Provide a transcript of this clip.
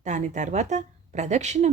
దాని తర్వాత ప్రదక్షిణ.